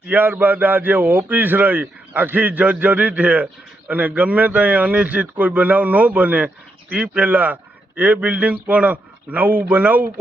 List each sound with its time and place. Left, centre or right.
0.1 s a man's voice: right